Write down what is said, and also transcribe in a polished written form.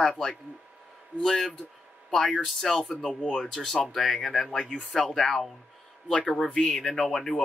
Have like lived by yourself in the woods or something, and then like you fell down like a ravine and no one knew.